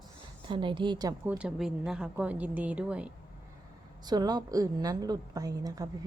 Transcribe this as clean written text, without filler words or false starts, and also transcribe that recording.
ท่านใดที่จับคู่จับวินนะคะ ก็ยินดีด้วย ส่วนรอบอื่นนั้นหลุดไปนะคะ